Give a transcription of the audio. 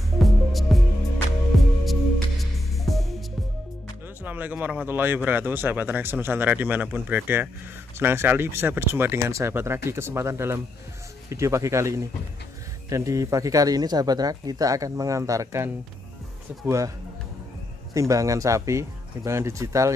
Assalamualaikum warahmatullahi wabarakatuh, sahabat ternak Nusantara dimanapun berada. Senang sekali bisa berjumpa dengan sahabat ternak di kesempatan dalam video pagi kali ini. Dan di pagi kali ini sahabat ternak, kita akan mengantarkan sebuah timbangan sapi, timbangan digital.